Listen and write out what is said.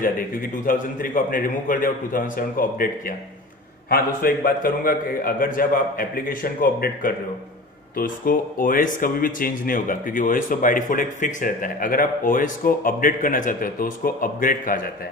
जाती है, क्योंकि 2003 को आपने रिमूव कर दिया और 2007 को अपडेट किया। हाँ दोस्तों, एक बात करूंगा कि अगर जब आप एप्लीकेशन को अपडेट कर रहे हो तो उसको OS कभी भी चेंज नहीं होगा, क्योंकि OS तो बाय डिफॉल्ट एक फिक्स रहता है। अगर आप OS को अपडेट करना चाहते हो तो उसको अपग्रेड कहा जाता है।